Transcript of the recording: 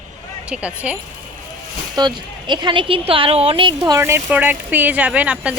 ঠিক আছে, তো এখানে কিন্তু আরো অনেক ধরনের প্রোডাক্ট পেয়ে যাবেন আপনাদের।